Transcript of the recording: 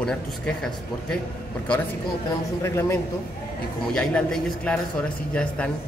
Poner tus quejas. ¿Por qué? Porque ahora sí, como tenemos un reglamento y como ya hay las leyes claras, ahora sí ya están.